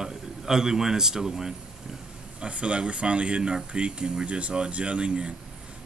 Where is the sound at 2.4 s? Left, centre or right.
Right.